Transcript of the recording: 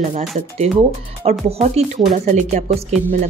लगा सकते हो और बहुत ही थोड़ा सा लेके आपको स्किन में।